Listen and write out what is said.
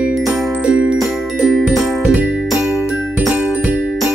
(no speech)